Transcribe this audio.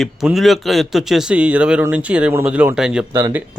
ఈ పుంజుల యొక్క ఎత్తు వచ్చేసి 22 నుంచి 23 మధ్యలో ఉంటాయని చెప్తున్నారండి.